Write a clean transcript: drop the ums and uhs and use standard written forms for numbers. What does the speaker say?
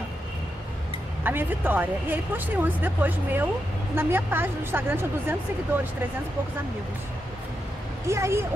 A minha vitória. E aí postei um antes e depois meu, na minha página do Instagram tinha 200 seguidores, 300 e poucos amigos. E aí,